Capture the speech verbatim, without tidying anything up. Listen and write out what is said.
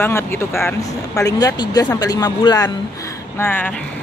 Banget gitu kan, paling nggak tiga sampai lima bulan. Nah.